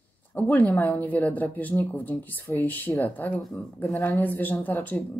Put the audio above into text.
Ogólnie mają niewiele drapieżników dzięki swojej sile, tak? Generalnie zwierzęta raczej